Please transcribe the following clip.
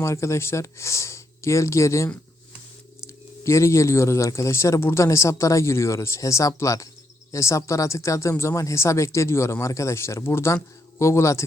Arkadaşlar. Gel geri. Geri geliyoruz arkadaşlar. Buradan hesaplara giriyoruz. Hesaplar. Hesaplara tıkladığım zaman hesap ekle diyorum arkadaşlar. Buradan Google'a.